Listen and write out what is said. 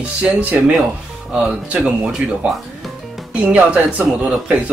你先前没有这个模具的话，硬要在这么多的配色。